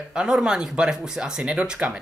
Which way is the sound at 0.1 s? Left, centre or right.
Centre.